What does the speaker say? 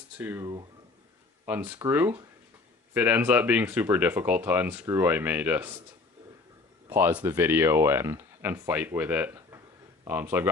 To unscrew. If it ends up being super difficult to unscrew, I may just pause the video and fight with it. So I've got